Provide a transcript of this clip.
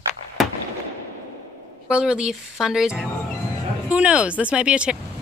World Relief fundraiser. Who knows? This might be a